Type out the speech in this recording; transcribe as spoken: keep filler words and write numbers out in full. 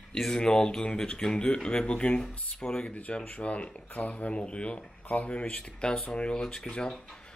İzin olduğum bir gündü ve bugün spora gideceğim. Şu an kahvem oluyor. Kahvemi içtikten sonra yola çıkacağım.